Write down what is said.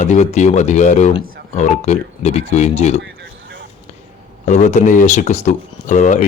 ആധിപത്യവും അധികാരവും അവർക്ക് ലഭിക്കുകയും ചെയ്തു. അതുപോലെ തന്നെ യേശുക്രിസ്തു അഥവാ.